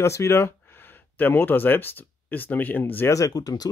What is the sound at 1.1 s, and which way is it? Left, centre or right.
Speech, left.